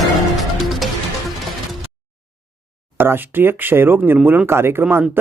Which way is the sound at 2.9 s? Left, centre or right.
Right.